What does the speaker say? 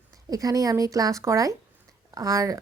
এখানেই আমি ক্লাস করাই। আর।